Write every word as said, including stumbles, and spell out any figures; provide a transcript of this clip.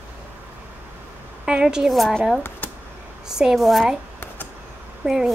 Energy Lotto, Sableye, Mary.